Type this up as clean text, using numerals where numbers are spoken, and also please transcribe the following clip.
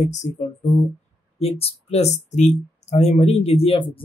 X equal to x plus 3. அதே மாதிரி இங்கே g of x.